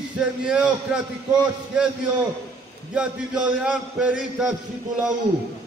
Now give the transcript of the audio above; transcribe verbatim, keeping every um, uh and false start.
Ενιαίο κρατικό σχέδιο για τη δωρεάν περίθαλψη του λαού.